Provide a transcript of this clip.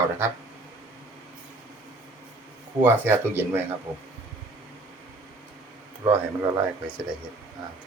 นะครับ คั่วแช่ตู้เย็นไว้ครับผม รอให้มันละลายค่อยสิได้เฮ็ด